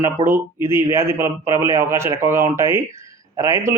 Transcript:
ఉన్నప్పుడు ఇది వ్యాధి ప్రబలే అవకాశాలు ఎక్కువగా ఉంటాయి. రైతులు.